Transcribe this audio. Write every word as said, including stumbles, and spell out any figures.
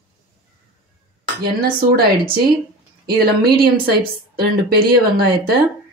எண்ணெய் சூடாயிடுச்சு. இதில் மீடியம் சைஸ் ரெண்டு பெரிய வெங்காயத்தை